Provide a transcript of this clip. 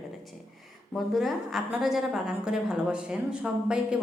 ফেলেছে। বন্ধুরা, আপনারা যারা বাগান করে ভালোবাসেন সবাইকে।